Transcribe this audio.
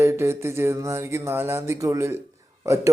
എത്തിച്ചേരുന്നതായിരിക്കും. 4-ാം തീയതിക്കുള്ളിൽ ഒറ്റ.